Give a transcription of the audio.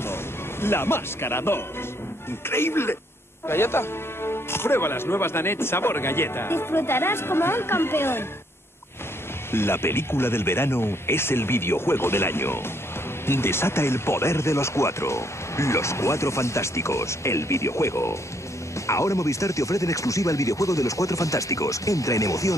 La Máscara 2. ¡Increíble! ¿Galleta? Prueba las nuevas Danette sabor galleta. Disfrutarás como un campeón. La película del verano es el videojuego del año. Desata el poder de los cuatro. Los Cuatro Fantásticos, el videojuego. Ahora Movistar te ofrece en exclusiva el videojuego de los Cuatro Fantásticos. Entra en emoción.